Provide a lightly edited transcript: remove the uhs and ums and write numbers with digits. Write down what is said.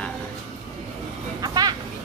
Apa?